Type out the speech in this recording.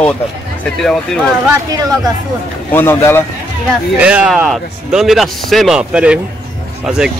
Outra. Você tira uma, tira outra. Vá, tira logo a sua. Qual o nome dela? É a Dona Iracema. Pera aí, vou fazer aqui.